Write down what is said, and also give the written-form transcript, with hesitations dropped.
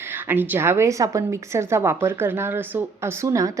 आणि ज्यावेळेस आपण मिक्सरचा वापर करणार असू ना.